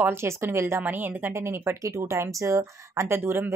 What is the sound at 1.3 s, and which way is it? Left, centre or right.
Speech, right.